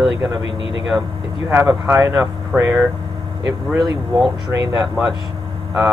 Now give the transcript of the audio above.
Really going to be needing them. If you have a high enough prayer, it really won't drain that much.